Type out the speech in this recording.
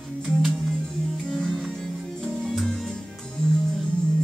(no speech)